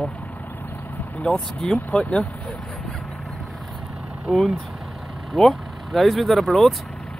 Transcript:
Den ganzen Klump halt, ne? Und ja, da ist wieder ein Platz.